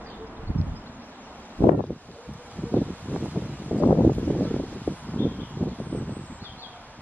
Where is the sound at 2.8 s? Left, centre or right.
Left.